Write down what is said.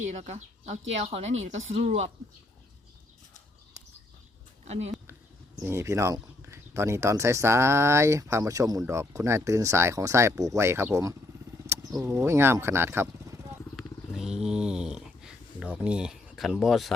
แล้วก็เอาแก้วเขาในนี่แล้วก็สรวบ อันนี้ นี่พี่น้อง ตอนนี้ตอนสายๆพามาชมหมุนดอกคุณนายตื่นสายของไส้ปลูกไว้ครับผม โอ้ยงามขนาดครับ นี่ ดอกนี่ขันบอส